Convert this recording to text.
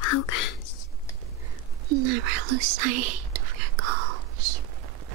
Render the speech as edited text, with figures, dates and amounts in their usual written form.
Focus. Never lose sight of your goals.